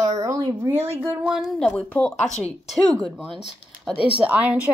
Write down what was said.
Our only really good one that we pull, actually two good ones, is the Iron.